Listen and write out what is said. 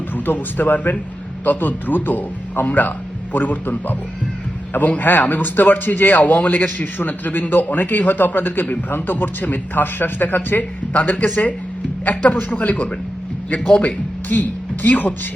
দ্রুত বুঝতে পারবেন, তত দ্রুত আমরা পরিবর্তন পাব। এবং হ্যাঁ, আমি বুঝতে পারছি যে আওয়ামী লীগের শীর্ষ নেতৃবৃন্দ অনেকেই হয়তো আপনাদেরকে বিভ্রান্ত করছে, মিথ্যা আশ্বাস দেখাচ্ছে। তাদের কাছে একটা প্রশ্ন খালি করবেন যে কবে, কি কি হচ্ছে।